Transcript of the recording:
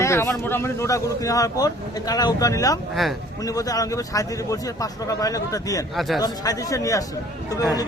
আমার মোটামুটি 9টা গরু কিনা হওয়ার পর এই কালা গরুটা নিলাম। উনি বলতে আলমগীর 37 বলছি, 500 টাকা বাইরে গরুটা দিয়েন। তো আমি 37-এ নিয়ে আসি, তবে উনি।